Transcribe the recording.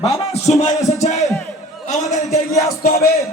বাবার সময় এসেছে, আমাদেরকে এগিয়ে আসতে হবে।